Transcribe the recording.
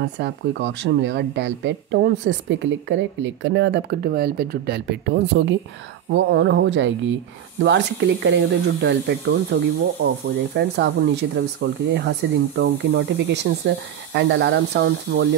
से आपको एक ऑप्शन मिलेगा dial pad tones, इस पर क्लिक करें। क्लिक करने के बाद आपके मोबाइल पे जो dial pad tones होगी वो ऑन हो जाएगी। दोबारा से क्लिक करेंगे तो जो dial pad tones होगी वो ऑफ हो जाएगी। फ्रेंड्स, आपको नीचे तरफ स्क्रॉल कीजिए, यहाँ से रिंगटोन की notifications and alarm sounds volume।